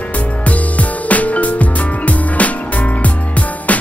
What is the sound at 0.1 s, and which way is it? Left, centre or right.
Music, left.